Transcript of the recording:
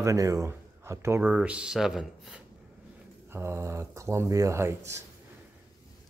Avenue, October 7th, Columbia Heights.